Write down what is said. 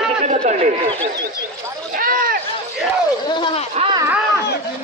చిన్న జత అండి.